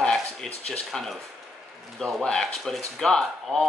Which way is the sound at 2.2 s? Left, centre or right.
Centre.